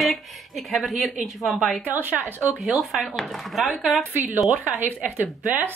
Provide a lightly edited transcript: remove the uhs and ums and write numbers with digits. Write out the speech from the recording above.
Ik heb er hier eentje van bij Kelsha. Is ook heel fijn om te gebruiken. Filorga heeft echt de beste.